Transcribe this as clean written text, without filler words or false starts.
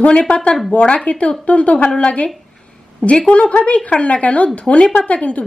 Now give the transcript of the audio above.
ধনে পাতার বড়া খেতে অত্যন্ত ভালো লাগে। যে কোনোভাবেই খান না কেন ধনে পাতা কিন্তু।